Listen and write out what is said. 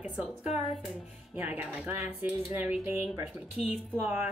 A silk scarf, and you know, I got my glasses and everything, brush my teeth, floss.